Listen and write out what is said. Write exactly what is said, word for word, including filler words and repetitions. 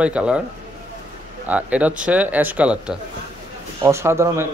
Colour, আর এটা হচ্ছে ash কালারটা, অসাধারণ।